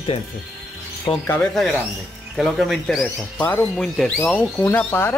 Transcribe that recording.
Intenso, con cabeza grande, que es lo que me interesa. Paros muy intensos. Vamos con una para.